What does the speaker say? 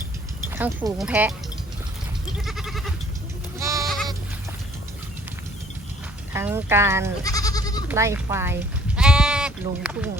ทั้งฝูงแพะ ทั้งการ ไล่ควาย ลงทุ่ง